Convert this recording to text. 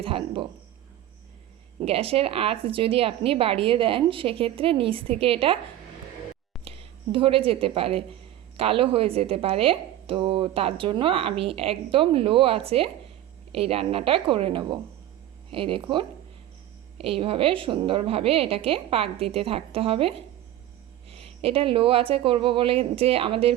থাকবো। গ্যাসের আঁচ যদি আপনি বাড়িয়ে দেন সেক্ষেত্রে নিচ থেকে এটা ধরে যেতে পারে, কালো হয়ে যেতে পারে। তো তার জন্য আমি একদম লো আঁচে এই রান্নাটা করে নেব। এই দেখুন, এইভাবে সুন্দরভাবে এটাকে পাক দিতে থাকতে হবে। এটা লো আঁচে করব বলে যে আমাদের